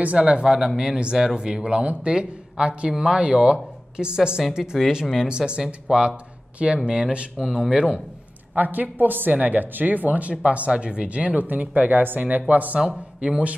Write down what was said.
Elevado a menos 0,1t, aqui maior que 63 menos 64, que é menos o número 1. Aqui, por ser negativo, antes de passar dividindo, eu tenho que pegar essa inequação e